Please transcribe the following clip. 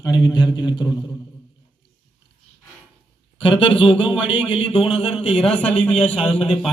आणि विद्यार्थी मित्रांनो, खर तर जोगमवाडी गेली 2013 साली मी या शाळेमध्ये.